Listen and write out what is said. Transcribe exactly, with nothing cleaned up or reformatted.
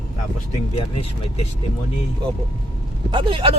Tapos tuwing Biyernes may testimony. Opo. Ano, ano.